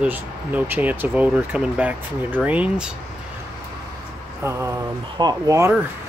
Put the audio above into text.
There's no chance of odor coming back from your drains. Hot water.